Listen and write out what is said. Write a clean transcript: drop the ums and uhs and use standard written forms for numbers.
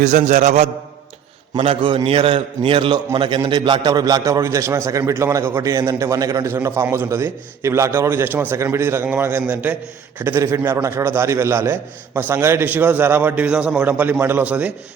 Division Zaheerabad మనకు నియర్లో మనకి ఏంటంటే black tower just మనకి సెకండ్ బిట్లో మనకు ఒకటి ఏంటంటే 1 acre 27 farm house ఉంటుంది. ఈ black tower just మన సెకండ్ బిట్ ఈ రకంగా మనకి ఏంటంటే 33 ఫీట్ మ్యాప్ నక్ష దారి వెళ్ళాలి. మన సంగారెడ్డి డిస్టిక్ జహీరాబాద్ డివిజన్ మొగడంపల్లి మండలం వస్తుంది.